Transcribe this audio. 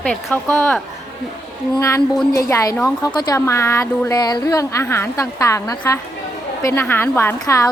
เป็ดเขาก็ งานบุญใหญ่ ๆ น้องเขาก็จะมาดูแลเรื่องอาหารต่างๆนะคะ เป็นอาหารหวานคาว